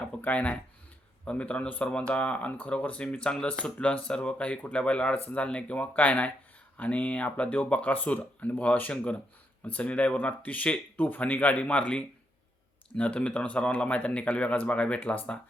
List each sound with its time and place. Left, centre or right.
0.0 s speech: left